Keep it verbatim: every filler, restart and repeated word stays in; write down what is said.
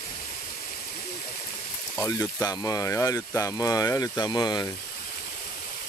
Olha o tamanho, olha o tamanho, olha o tamanho.